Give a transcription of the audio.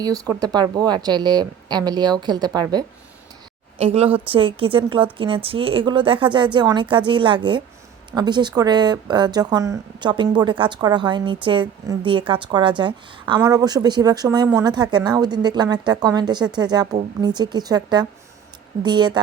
Use করতে পারবো, আর চাইলে অ্যামেলিয়াও খেলতে পারবে। এগুলো হচ্ছে কিচেন ক্লথ কিনেছি। এগুলো দেখা যায় যে অনেক কাজেই লাগে, বিশেষ করে যখন চপিং বোর্ডে কাজ করা হয়, নিচে দিয়ে কাজ করা যায়। আমার অবশ্য বেশিরভাগ সময় মনে থাকে না। ওই দিন দেখলাম একটা কমেন্ট এসেছে যে আপু নিচে কিছু একটা দিয়ে।